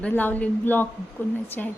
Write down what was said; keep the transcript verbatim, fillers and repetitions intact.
लावले ब्लॉक कोणाचे आहेत.